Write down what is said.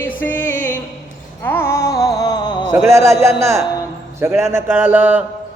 सगळ्या राजांना, सगळ्यांना कळालं.